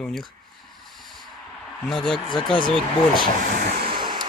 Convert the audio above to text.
У них надо заказывать больше.